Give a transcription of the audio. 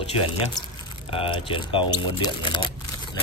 Chuyển nhé, chuyển cầu nguồn điện của nó.